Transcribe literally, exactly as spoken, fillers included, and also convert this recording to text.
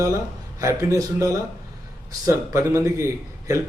ఉండాలా, హ్యాపీనెస్ ఉండాలా సార్, పది మందికి హెల్ప్.